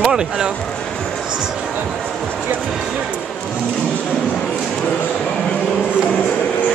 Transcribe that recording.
Morning. Hallo.